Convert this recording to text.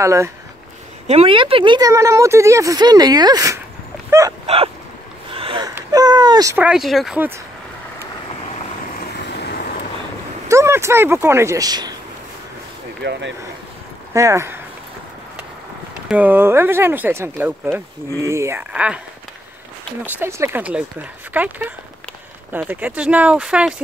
Ja, maar die heb ik niet, maar dan moet u die even vinden, juf. Ah, spruitjes ook goed. Doe maar twee balkonnetjes. Even jou en even mij. Ja. Zo, en we zijn nog steeds aan het lopen. Ja. We zijn nog steeds lekker aan het lopen. Even kijken. Het is nou 15.